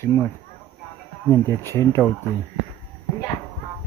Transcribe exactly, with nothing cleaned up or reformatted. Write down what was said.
Chúng mà nhìn thấy trên đầu thì.